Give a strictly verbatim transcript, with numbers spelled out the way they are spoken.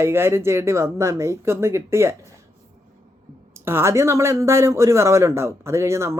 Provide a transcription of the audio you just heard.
കൈകാര്യം ചെയ്യേണ്ടി വന്നാൽ, മൈക്കൊന്ന് കിട്ടിയാൽ ആദ്യം നമ്മളെന്തായാലും ഒരു വിറവലുണ്ടാവും. അത് കഴിഞ്ഞ് നമ്മൾ.